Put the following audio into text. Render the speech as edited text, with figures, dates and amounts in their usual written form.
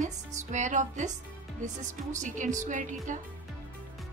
Square of this, this is 2 secant square theta.